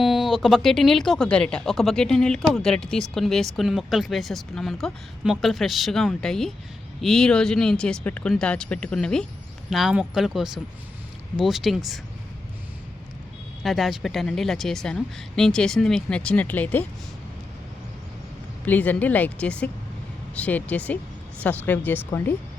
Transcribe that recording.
ఒక బకెట్ నీళ్ళకి ఒక గరిట, ఒక బకెట్ నీళ్ళకి ఒక గరిటె తీసుకొని వేసుకుని మొక్కలకి వేసేసుకున్నాం అనుకో, మొక్కలు ఫ్రెష్గా ఉంటాయి. ఈరోజు నేను చేసి పెట్టుకుని దాచిపెట్టుకున్నవి నా మొక్కల కోసం బూస్టింగ్స్ ఇలా దాచిపెట్టానండి. ఇలా చేశాను. నేను చేసింది మీకు నచ్చినట్లయితే ప్లీజ్ అండి, లైక్ చేసి, షేర్ చేసి, సబ్స్క్రైబ్ చేసుకోండి.